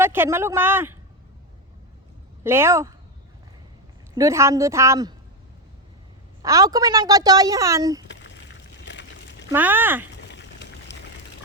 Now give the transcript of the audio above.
รถเข็นมาลูกมา เร็ว ดูทำดูทำเอาก็ไปนั่งกอจออยู่หัน มา